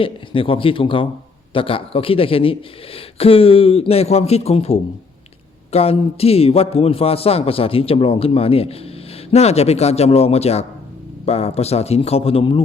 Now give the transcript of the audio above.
ในความคิดของเขาตะกะก็คิดได้แค่นี้ คือในความคิดของผม การที่วัดภูมันฟ้าสร้างปราสาทหินจำลองขึ้นมาเนี่ย น่าจะเป็นการจำลองมาจาก ปราสาทหินเขาพนม